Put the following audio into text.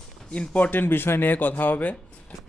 Important বিষয় নিয়ে কথা হবে।